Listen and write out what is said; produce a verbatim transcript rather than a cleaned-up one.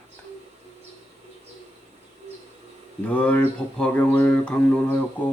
늘 법화경을 강론하였고.